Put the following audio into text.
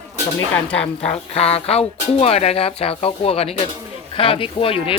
ตรงนี้การทำชาข้าวคั่วนะครับ ชาข้าวคั่วกันนี้ก็ข้าวที่คั่วอยู่ใน